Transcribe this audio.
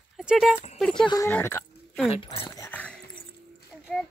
അച്ചേട്ടാ പിടിക്കാ കുഞ്ഞിനെ.